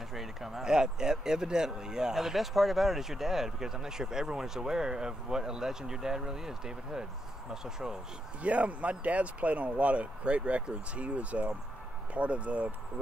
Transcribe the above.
Is ready to come out. Yeah, evidently, yeah. Now, the best part about it is your dad, because I'm not sure if everyone is aware of what a legend your dad really is, David Hood, Muscle Shoals. Yeah, my dad's played on a lot of great records. He was part of the